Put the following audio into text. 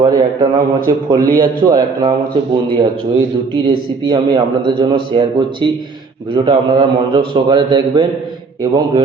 একটা নাম হচ্ছে ফল্লি আচু আর একটা নাম হচ্ছে বুন্দি আচু। এই দুটি রেসিপি আমি আপনাদের জন্য শেয়ার করছি। ভিডিওটা আপনারা মনোযোগ সহকারে দেখবেন এবং।